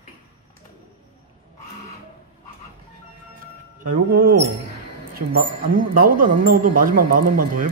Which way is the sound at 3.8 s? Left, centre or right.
Right.